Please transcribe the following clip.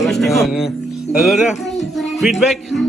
Feedback.